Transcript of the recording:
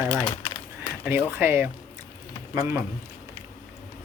อะไร อันนี้โอเค มันเหมือน